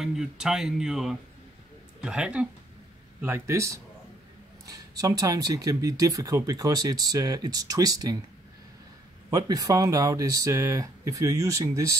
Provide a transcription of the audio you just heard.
When you tie in your hackle like this, sometimes it can be difficult because it's twisting. What we found out is if you're using this